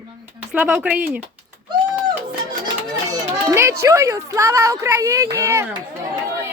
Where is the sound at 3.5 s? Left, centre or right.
Right.